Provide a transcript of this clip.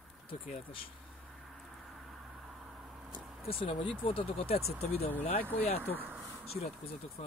Tökéletes. Köszönöm, hogy itt voltatok, ha tetszett a videó, lájkoljátok, és iratkozzatok fel.